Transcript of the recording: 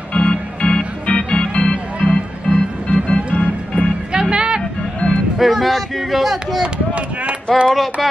Go, Mac! Hey, Mac, here you go. Kid. Fire it up, Mac.